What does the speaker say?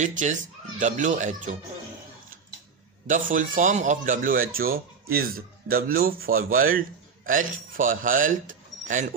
Which is WHO. The full form of WHO is W for World, H for Health and